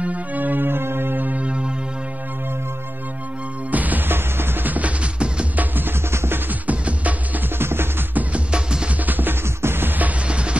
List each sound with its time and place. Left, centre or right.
0.0 s music: right
0.7 s music: right
3.7 s music: right
5.6 s music: right
6.7 s music: right
7.5 s music: right
8.5 s music: right
9.0 s music: right
9.6 s music: right
10.2 s music: right